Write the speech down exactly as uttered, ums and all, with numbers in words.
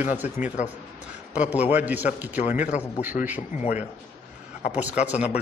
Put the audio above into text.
Двенадцать метров, проплывать десятки километров в бушующем море, опускаться на